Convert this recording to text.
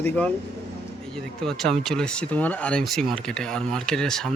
এই যে দেখতে পাচ্ছ আমি চলে এসেছি তোমার আরএমসি মার্কেটে। আর মার্কেটের সামনে।